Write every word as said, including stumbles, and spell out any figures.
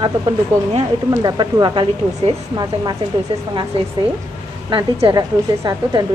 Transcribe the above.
Atau pendukungnya itu mendapat dua kali dosis, masing-masing dosis setengah cc. Nanti jarak dosis satu dan